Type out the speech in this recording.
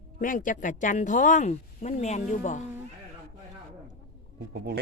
แมงจักจั่นทอง มันแม่นอยู่บ่ ผมก็บ่